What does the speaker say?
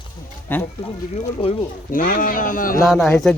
হ্যাঁ। না না, হেসে।